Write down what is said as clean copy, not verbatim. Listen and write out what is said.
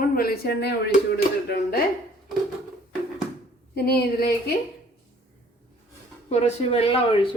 വെളിച്ചെണ്ണ ഒഴിച്ചു കൊടുത്തിട്ടുണ്ട്. ഇനി ഇതിലേക്ക് കുറച്ച് വെള്ളം ഒഴിച്ചു.